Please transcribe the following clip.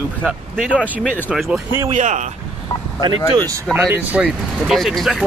That they don't actually make this noise. Well, here we are, and it does. They're made in Sweden. It's exactly.